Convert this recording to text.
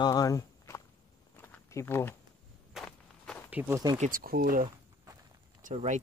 On. People think it's cool to write.